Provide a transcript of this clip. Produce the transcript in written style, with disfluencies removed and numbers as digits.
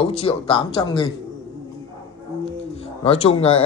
6.800.000. Nói chung là.